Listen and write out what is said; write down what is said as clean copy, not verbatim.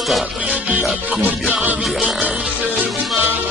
La cumbia colombiana.